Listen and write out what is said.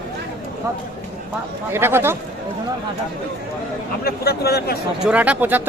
এটা কত? জোড়াটা 75।